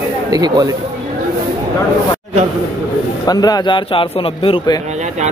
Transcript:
देखिए क्वालिटी। 15,490 रुपये।